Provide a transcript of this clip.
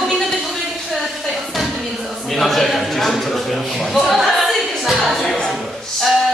Powinny być w ogóle większe tutaj odstępy między osobami. Nie narzekaj, cieszę się coraz Bo ona sygnał.